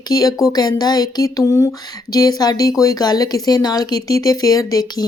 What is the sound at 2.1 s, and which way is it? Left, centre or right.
Speech, left.